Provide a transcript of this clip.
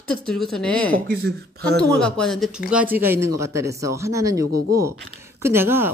들고서네 거기서 한 통을 갖고 왔는데 두 가지가 있는 것 같다 그랬어. 하나는 요거고. 그 내가.